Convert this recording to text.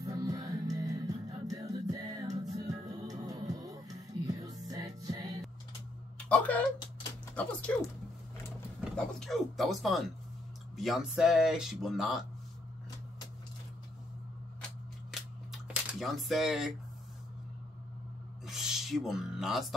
Okay. That was cute. That was cute. That was fun. Beyoncé, she will not. Beyoncé, she will not stop.